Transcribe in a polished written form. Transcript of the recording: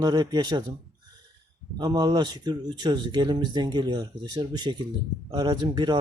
Bunları hep yaşadım. Ama Allah şükür çözdük. Elimizden geliyor arkadaşlar. Bu şekilde. Aracın bir